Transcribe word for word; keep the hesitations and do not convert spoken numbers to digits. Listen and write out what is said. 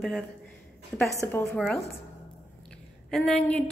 Bit of the best of both worlds. And then you